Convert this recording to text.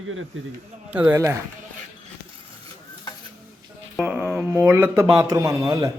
അതെ അല്ലേ? മുകളിലത്തെ ബാത്റൂമാണെന്നോ അല്ലേ?